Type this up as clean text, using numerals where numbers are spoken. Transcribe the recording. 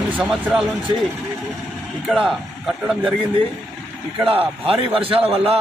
కొన్ని సంవత్సరాల నుంచి ఇక్కడ కట్టడం జరిగింది. ఇక్కడ భారీ వర్షాల వల్ల.